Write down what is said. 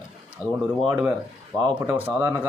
അതുകൊണ്ട് ഒരുപാട് പേർ പാവപ്പെട്ടവർ, സാധാരണക്കാർ.